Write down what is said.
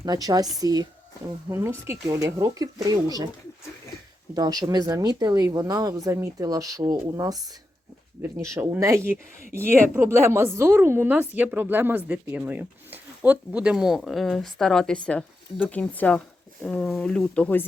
На часі, ну скільки, Олег, років 3 вже. Да, що ми замітили, і вона замітила, що у нас, вірніше, у неї є проблема з зором, у нас є проблема з дитиною. От будемо старатися до кінця лютого.